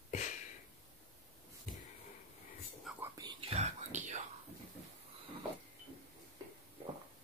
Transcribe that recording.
Meu copinho de água aqui, ó.